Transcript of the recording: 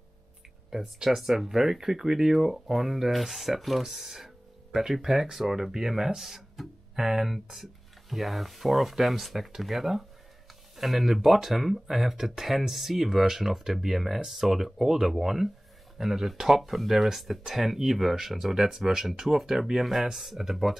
That's just a very quick video on the Seplos battery packs or the BMS. And yeah, I have four of them stacked together. And in the bottom, I have the 10C version of the BMS, so the older one. And at the top, there is the 10E version. So that's version 2 of their BMS. At the bottom,